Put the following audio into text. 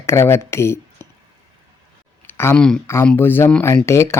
చక్రవర్తి. అం అంబుజం అంటే.